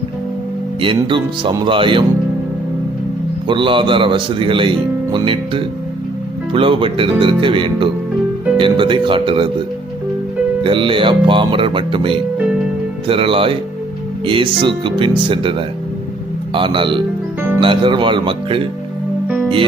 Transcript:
என்றும் சமுதாயம் பொருளாதார வசதிகளை முன்னிட்டு பிளவுபட்டிருந்திருக்க வேண்டும் என்பதை காட்டுகிறது. கலிலேயா பாமரர் மட்டுமே திரளாய் இயேசுக்கு பின் சென்றன. ஆனால் நகர்வாழ் மக்கள்.